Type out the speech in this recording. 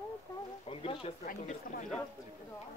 Он говорит, сейчас как-то он распределит.